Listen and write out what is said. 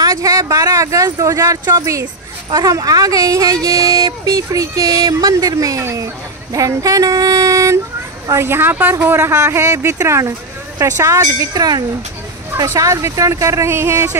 आज है 12 अगस्त 2024 और हम आ गए हैं ये पीठरी के मंदिर में। ढन ढन। और यहाँ पर हो रहा है वितरण, प्रसाद वितरण। प्रसाद वितरण कर रहे हैं।